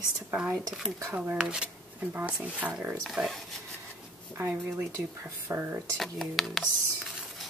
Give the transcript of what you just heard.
Used to buy different colored embossing powders, but I really do prefer to use